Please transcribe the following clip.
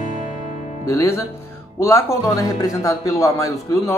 Beleza? O Lá com nona é representado pelo A maiúsculo e o